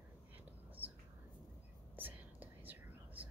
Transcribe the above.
And also sanitizer also.